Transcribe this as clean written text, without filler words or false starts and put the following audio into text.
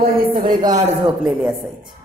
ही सगळी गाढ झोपलेली असायची.